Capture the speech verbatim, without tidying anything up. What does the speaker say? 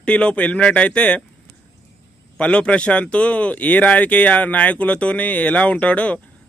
లోపు ఎలిమినేట్ అయితే పల్లవి ప్రశాంత్ ఏ రాజకీయ నాయకులతోని ఎలా ఉంటాడో.